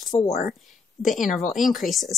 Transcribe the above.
4, the interval increases.